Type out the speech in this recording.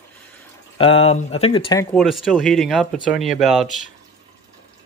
I think the tank water's still heating up. It's only about